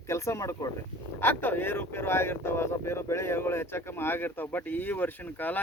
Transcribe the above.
ಕೆಲಸ ಮಾಡ್ಕೊಡ್ರಿ. ಆಗ್ತಾವೆ, ಏರುಪೇರು ಆಗಿರ್ತಾವ, ಸ್ವಲ್ಪ ಏನೋ ಬೆಳೆಗಳು ಹೆಚ್ಚು ಕಮ್ಮಿ ಆಗಿರ್ತಾವೆ. ಬಟ್ ಈ ವರ್ಷದ ಕಾಲ.